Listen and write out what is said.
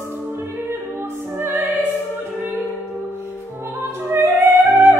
Sei soggetto, facile.